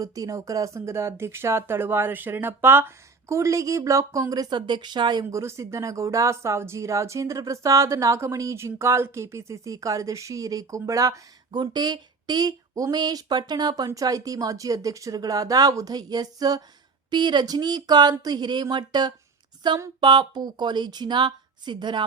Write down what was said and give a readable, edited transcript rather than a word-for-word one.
ವೃತ್ತಿ ನೌಕರ ಸಂಘದ ಅಧ್ಯಕ್ಷ ತಳವಾರ ಶರಣಪ್ಪ, ಕೂಡ್ಲಿಗಿ ಬ್ಲಾಕ್ ಕಾಂಗ್ರೆಸ್ ಅಧ್ಯಕ್ಷ ಎಂ ಗುರುಸಿದ್ದನಗೌಡ, ಸಾವ್ಜಿ ರಾಜೇಂದ್ರ ಪ್ರಸಾದ್, ನಾಗಮಣಿ ಜಿಂಕಾಲ್, ಕೆಪಿಸಿಸಿ ಕಾರ್ಯದರ್ಶಿ ಹಿರೇಕುಂಬಳ ಗುಂಟೆ ಟಿ ಉಮೇಶ್, ಪಟ್ಟಣ ಪಂಚಾಯಿತಿ ಮಾಜಿ ಅಧ್ಯಕ್ಷರುಗಳಾದ ಉದಯ್ ಎಸ್ ಪಿ, ರಜನಿಕಾಂತ್ ಹಿರೇಮಠ, ಸಂಪಾಪು ಕಾಲೇಜಿನ ಸಿದ್ದರಾಮ.